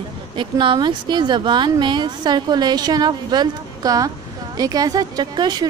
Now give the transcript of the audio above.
Economics की ज़बान में circulation of wealth का एक ऐसा चक्कर शुरू।